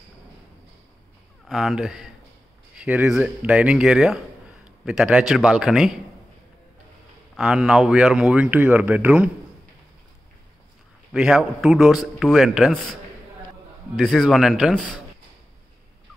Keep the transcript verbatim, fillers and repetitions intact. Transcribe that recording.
And here is a dining area with attached balcony. And now we are moving to your bedroom. We have two doors, two entrance. This is one entrance.